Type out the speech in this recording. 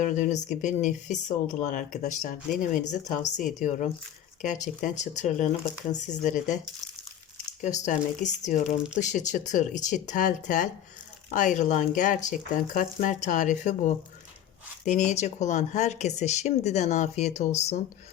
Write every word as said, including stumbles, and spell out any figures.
Gördüğünüz gibi nefis oldular arkadaşlar. Denemenizi tavsiye ediyorum. Gerçekten çıtırlığını bakın sizlere de göstermek istiyorum. Dışı çıtır, içi tel tel ayrılan gerçekten katmer tarifi bu. Deneyecek olan herkese şimdiden afiyet olsun.